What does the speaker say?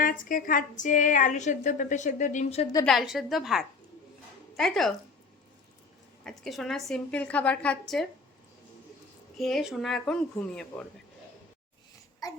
আজকে খাচ্ছে আলু সেদ্ধ, পেঁপে সেদ্ধ, ডিম সেদ্ধ, ডাল সেদ্ধ, ভাত, তাই তো? আজকে সোনা সিম্পল খাবার খাচ্ছে, খেয়ে সোনা এখন ঘুমিয়ে পড়বে।